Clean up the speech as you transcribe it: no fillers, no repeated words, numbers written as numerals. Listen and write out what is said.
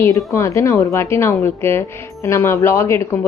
இருக்கும். அது நான் ஒரு வாட்டி நான் உங்களுக்கு நம்ம vlog எடுக்கும்போது.